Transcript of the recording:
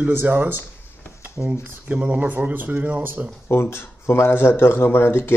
Des Jahres und geben wir nochmal Vollgas für die Wiener Austria. Und von meiner Seite auch nochmal an die